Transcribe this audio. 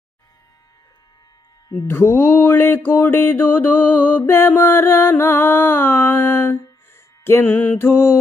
ಧೂಳಿ ಕುಡಿದುದು ಬೆಮರನ. ಕೆಂಧೂ.